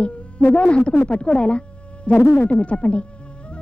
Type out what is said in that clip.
నిజమైన హంతకుల్ని పట్టుకోవడం ఎలా? జరిగిందేమిటో మీరు చెప్పండి.